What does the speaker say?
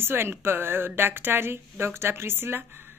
And Daktari Dr. Priscilla.